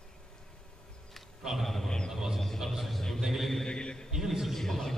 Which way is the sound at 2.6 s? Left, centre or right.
Centre.